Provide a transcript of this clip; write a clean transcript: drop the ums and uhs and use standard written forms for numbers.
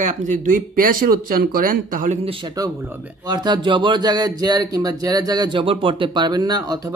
আপনি যদি দুই পেশের উচ্চারণ করেন তাহলে কিন্তু সেটাও ভুল হবে। অর্থাৎ জবর জায়গায় জের কিংবা জেরের জায়গায় জবর পড়তে পারবেন না, অথবা